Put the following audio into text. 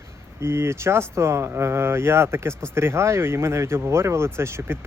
І часто я таке спостерігаю, і ми навіть обговорювали це, що